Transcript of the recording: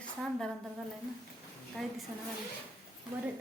अंधार अंधार झालाय ना, काही दिसेना झालं. वर.